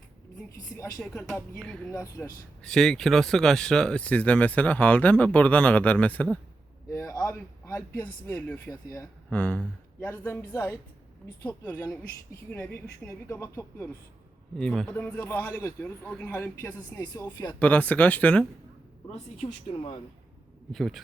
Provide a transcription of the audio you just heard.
Bizimkisi bir aşağı yukarı daha bir 20 gün daha sürer. Şey kilosu kaç lira sizde mesela? Halde mi? Burada ne kadar mesela? Abi hal piyasası veriliyor fiyatı ya. Ha. Yerden bize ait. Biz topluyoruz yani 3 2 güne bir, 3 güne bir kabak topluyoruz. İyi mi? Topladığımız kabağı hale götürüyoruz. O gün halin piyasası neyse o fiyat. Burası kaç dönüm? Burası 2,5 dönüm abi. 2,5.